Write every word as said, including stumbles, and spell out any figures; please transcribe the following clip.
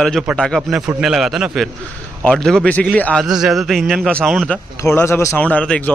जो पटाखा अपने फुटने लगा था ना फिर। और देखो बेसिकली आधा से ज़्यादा तो इंजन का साउंड था, थोड़ा सा बस साउंड आ रहा था एग्जॉस्ट।